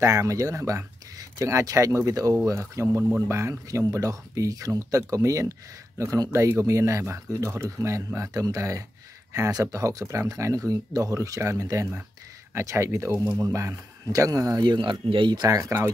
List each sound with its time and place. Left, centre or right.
0.0 s speech: right
15.3 s speech: right